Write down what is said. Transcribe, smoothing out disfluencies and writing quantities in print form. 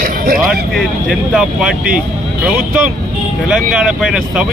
Bharatiya Janata party ప్రభుత్వం తెలంగాణ పైన.